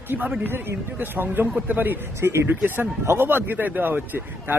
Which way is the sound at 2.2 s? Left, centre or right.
Right.